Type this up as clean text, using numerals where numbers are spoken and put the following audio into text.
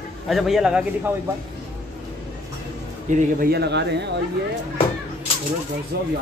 अच्छा भैया लगा के दिखाओ एक बार। ये देखिए भैया लगा रहे हैं और ये अरे गजब।